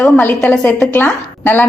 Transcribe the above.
மல்லித்தழை சேர்த்துக்கலாம். நல்லா.